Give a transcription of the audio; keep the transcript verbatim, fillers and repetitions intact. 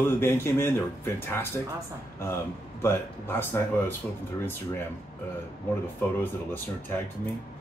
The band came in; they were fantastic. Awesome. Um, but last night when I was flipping through Instagram, uh, one of the photos that a listener tagged to me.